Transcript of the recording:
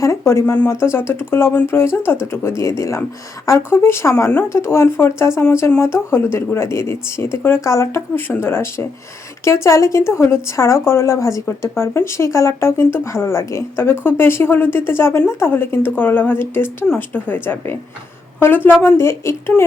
এখানে পরিমাণ মতো যতটুকু লবণ প্রয়োজন ততটুকু দিয়ে দিলাম। আর খুবই সামান্য অর্থাৎ 1/4 চা চামচের মতো হলুদের গুঁড়া দিয়ে দিচ্ছি, এতে করে কালারটা খুব সুন্দর আসে। কেউ চাইলে কিন্তু হলুদ ছাড়াও করলা ভাজি করতে পারবেন, সেই কালারটাও কিন্তু ভালো লাগে। তবে খুব বেশি হলুদ দিতে যাবেন না, তাহলে কিন্তু করলা ভাজির টেস্টটা নষ্ট হয়ে যাবে। হলুদ লবণ দিয়ে একটু